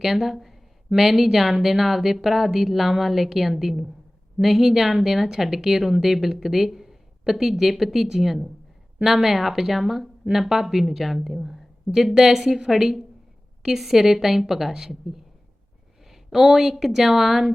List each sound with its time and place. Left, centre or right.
0.0 s a woman's voice: centre
16.0 s a sound: centre
16.7 s a woman's voice: centre